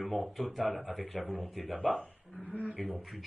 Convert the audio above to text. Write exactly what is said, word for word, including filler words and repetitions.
Total avec la volonté d'Abba, et non plus.